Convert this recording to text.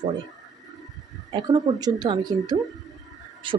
পরে। এখনও পর্যন্ত আমি কিন্তু।